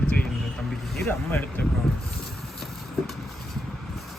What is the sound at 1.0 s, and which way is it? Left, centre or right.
Speech, centre.